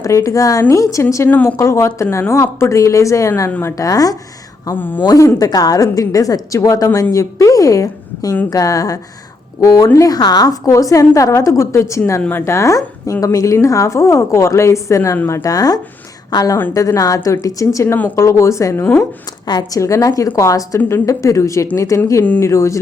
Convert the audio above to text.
సపరేట్గా అని చిన్న చిన్న ముక్కలు కోస్తున్నాను. అప్పుడు రియలైజ్ అయ్యాను అనమాట, అమ్మో ఇంత కారం తింటే చచ్చిపోతామని చెప్పి ఇంకా ఓన్లీ హాఫ్ కోసాను. తర్వాత గుర్తొచ్చింది అనమాట. ఇంకా మిగిలిన హాఫ్ కూరలో వేస్తాను అనమాట. అలా ఉంటుంది నాతోటి. చిన్న చిన్న ముక్కలు కోసాను. యాక్చువల్గా నాకు ఇది కోస్తుంటుంటే పెరుగు చట్నీ తినకి ఎన్ని రోజులు.